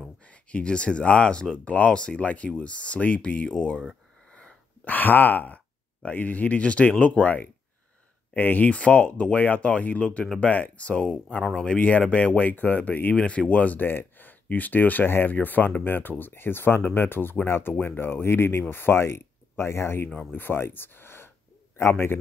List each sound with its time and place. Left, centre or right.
0.3 s speech: centre
4.3 s wheeze: centre
4.8 s speech: left; by 11.7 s centre
11.7 s speech: left
13.8 s speech: left